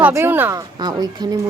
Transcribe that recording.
হবেও না। ওইখানে।